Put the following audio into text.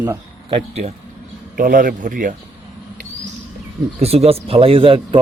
না কাটিয়া ট্রলারে ভরিয়া কিছু গাছ ফালাইয়ে যায়।